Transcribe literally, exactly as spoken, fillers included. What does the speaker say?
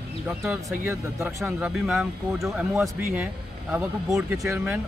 Doctor Syed Darakhshan Andrabi ma'am को, जो M O S भी हैं वक्फ बोर्ड के चेयरमैन।